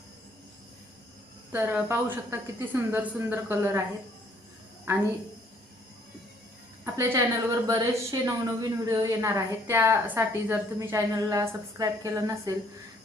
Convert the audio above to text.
तर पाहू शकता किती सुंदर सुंदर कलर आहेत आणि आपल्या चॅनलवर बरेचसे नवनवीन व्हिडिओ येणार आहेत. त्यासाठी जर तुम्ही चॅनलला सबस्क्राईब केलं नसेल.